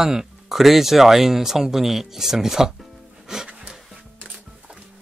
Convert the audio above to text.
그레이즈 아인 성분이 있습니다.